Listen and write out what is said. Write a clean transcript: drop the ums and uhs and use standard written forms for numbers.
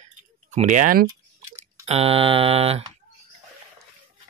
Kemudian